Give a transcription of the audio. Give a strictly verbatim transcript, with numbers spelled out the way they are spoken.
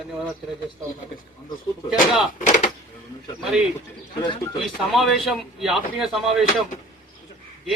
ధన్యవాదాలు తెలియజేస్తా ఉన్నాను. ముఖ్యంగా మరి ఈ సమావేశం, ఈ ఆత్మీయ సమావేశం.